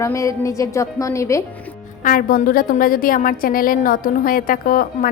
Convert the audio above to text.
গরমে নিজের যত্ন নেবে। আর বন্ধুরা, তোমরা যদি আমার চ্যানেলে নতুন হয়ে থাকো,